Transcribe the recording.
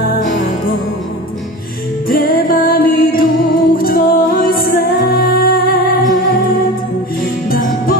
Treba mi duh tvoj svet, da.